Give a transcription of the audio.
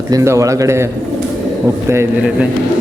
ಅಲ್ಲಿಂದ ಒಳಗಡೆ ಹೋಗ್ತಾ ಇದ್ದೀರಿ.